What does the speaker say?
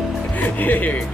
いやいや。